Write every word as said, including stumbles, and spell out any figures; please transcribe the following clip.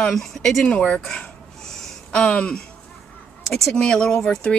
Um, it didn't work. Um, it took me a little over three.